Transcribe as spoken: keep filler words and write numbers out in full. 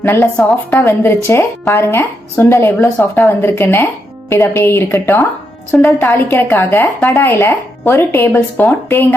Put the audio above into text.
நல்லா சாஃப்டா வெந்துருச்சு. பாருங்க, சுண்டல் எவ்வளவு சாஃப்டா வந்திருக்குன்னு. இது அப்படியே இருக்கட்டும். சுண்டல் தாளிக்கிறதுக்காக கடாயில ஒரு டேபிள் ஸ்பூன் தேங்காய்.